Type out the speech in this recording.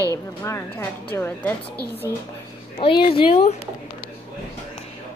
I even learned how to do it. That's easy. All you do.